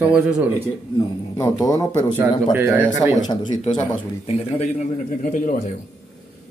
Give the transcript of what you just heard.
Todo eso solo. No, no. No, todo no, pero sí gran O sea, lo que parte. Ahí estamos hay acá arriba. echando, sí, toda esa basurita. Tenga, yo lo vacío.